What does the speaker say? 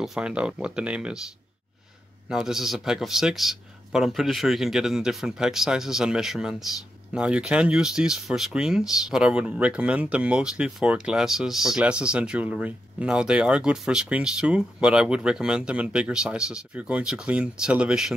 You'll find out what the name is. Now this is a pack of 6, but I'm pretty sure you can get it in different pack sizes and measurements. Now you can use these for screens, but I would recommend them mostly for glasses and jewelry. Now they are good for screens too, but I would recommend them in bigger sizes if you're going to clean television.